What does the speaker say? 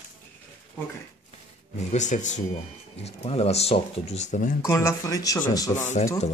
Ok. Quindi questo è il suo, il quale va sotto, giustamente. Con la freccia verso l'alto. Perfetto.